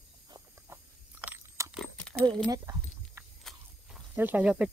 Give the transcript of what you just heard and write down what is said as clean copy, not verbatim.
Ay, init. Ay, saya.